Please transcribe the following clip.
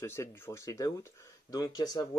Set du Forest Out. Donc à savoir.